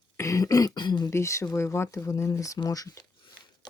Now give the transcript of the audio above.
Більше воювати вони не зможуть.